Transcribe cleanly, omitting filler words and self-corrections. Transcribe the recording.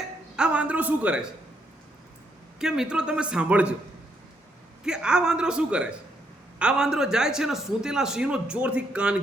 આ વાંદરો શું કરે છે કે મિત્રો, તમે સાંભળજો કે આ વાંદરો શું કરે છે. આ વાંદરો જાય છે અને સૂતેલા સિંહનો જોરથી કાન.